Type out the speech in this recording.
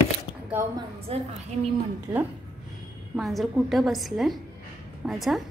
आगाऊ मांजर आहे. मी म्हटलं मांजर कुठं बसलं आहे माझा?